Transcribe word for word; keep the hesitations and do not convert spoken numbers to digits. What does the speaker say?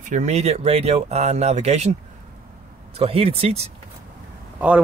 For your media, radio and navigation. It's got heated seats, all.